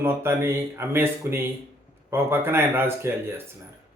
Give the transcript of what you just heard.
మొత్తాన్ని అమ్మేసుకుని ఒక పక్కన ఆయన రాజకీయాలు చేస్తున్నారు.